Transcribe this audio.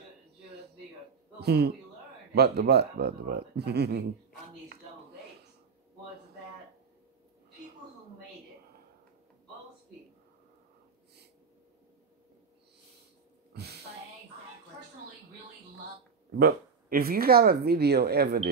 Judith New York. But what we learned But the but, but the but. On these double dates was that people who made it, both people. But I personally really love. But if you got a video evidence.